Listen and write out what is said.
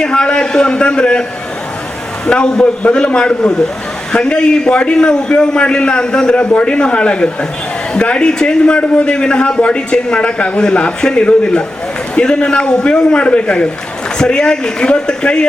ಹಾಳಾಯ್ತು ಅಂತಂದ್ರೆ ನಾವು ಬದಲು ಮಾಡ್ಬೋದು. ಹಂಗೆ ಈ ಬಾಡಿನ ಉಪಯೋಗ ಮಾಡಲಿಲ್ಲ ಅಂತಂದ್ರೆ ಬಾಡಿನೂ ಹಾಳಾಗುತ್ತೆ. ಗಾಡಿ ಚೇಂಜ್ ಮಾಡ್ಬೋದೇ ವಿನಃ ಬಾಡಿ ಚೇಂಜ್ ಮಾಡೋಕ್ಕಾಗೋದಿಲ್ಲ, ಆಪ್ಷನ್ ಇರೋದಿಲ್ಲ. ಇದನ್ನು ನಾವು ಉಪಯೋಗ ಮಾಡಬೇಕಾಗತ್ತೆ ಸರಿಯಾಗಿ. ಇವತ್ತು ಕೈ.